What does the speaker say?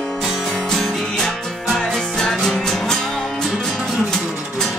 The amplifier starts to hum.